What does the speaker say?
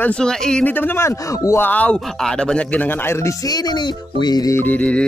Sungai ini teman-teman. Wow, ada banyak genangan air di sini nih. Wih,